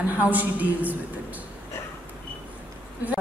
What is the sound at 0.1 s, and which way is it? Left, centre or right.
Speech, right.